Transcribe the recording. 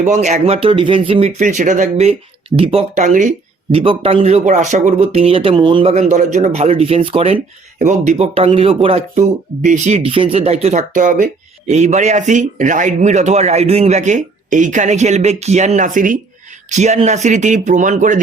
এবং একমাত্র defensive midfield সেটা থাকবে দীপক টাংরি। দীপক টাংরির ওপর আশা করব তিনি যাতে মোহনবাগান দলের জন্য ভালো ডিফেন্স করেন এবং দীপক টাংরির ওপর একটু বেশি ডিফেন্সের দায়িত্ব থাকতে হবে। এইবারে আসি রাইট মিড অথবা রাইট উইং ব্যাকে। এইখানে খেলবে কিয়ান নাসিরি। কিয়ান নাসিরি তিনি প্রমাণ করে।